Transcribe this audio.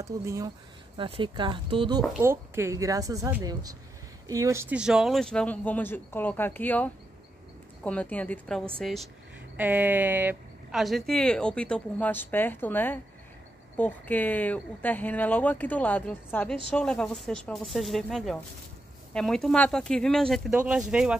Tudinho, vai ficar tudo ok, graças a Deus. E os tijolos, vamos colocar aqui, ó. Como eu tinha dito pra vocês, a gente optou por mais perto, né? Porque o terreno é logo aqui do lado, sabe? Deixa eu levar vocês pra vocês verem melhor. É muito mato aqui, viu, minha gente? Douglas veio aqui.